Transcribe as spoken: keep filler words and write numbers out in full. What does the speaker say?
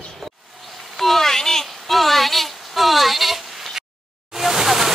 我爱你，我爱你，我爱你。